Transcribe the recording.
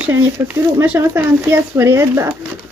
يعني تحطي له قماشة مثلا فيها سواريات بقى.